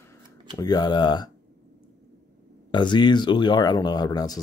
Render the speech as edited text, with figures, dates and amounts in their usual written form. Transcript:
We got Aziz Ojulari. I don't know how to pronounce his